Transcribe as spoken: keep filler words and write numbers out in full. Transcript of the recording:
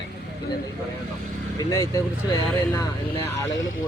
പിന്നെ എന്തെങ്കിലും പറയാനുണ്ടോ? പിന്നെ ഇതേക്കുറിച്ച് വേറെ എന്നാ ഇങ്ങനെ ആളുകൾ?